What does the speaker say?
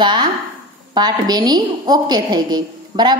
આ part 2ની okay થઈ ગઈ, બરાબર.